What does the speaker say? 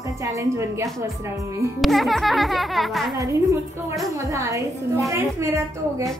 का चैलेंज बन गया फर्स्ट राउंड में। आवाज आ रही है, मुझको बड़ा मजा आ रहा है सुनने। फ्रेंड्स मेरा तो हो गया।